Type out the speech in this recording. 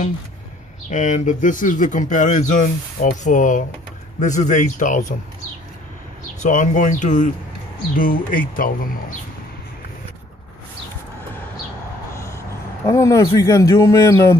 And this is the comparison of this is 8,000. So I'm going to do 8,000 now. I don't know if you can zoom in.